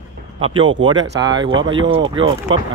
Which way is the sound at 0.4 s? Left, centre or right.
Centre.